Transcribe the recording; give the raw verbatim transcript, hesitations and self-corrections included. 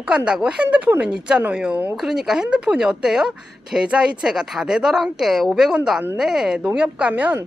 간다고? 핸드폰은 있잖아요. 그러니까 핸드폰이 어때요? 계좌이체가 다 되더란께. 오백 원도 안 내. 농협 가면.